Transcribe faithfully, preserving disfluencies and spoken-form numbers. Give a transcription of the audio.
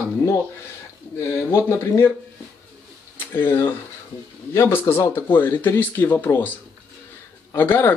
Но э, вот, например, э, я бы сказал такой риторический вопрос. Агара.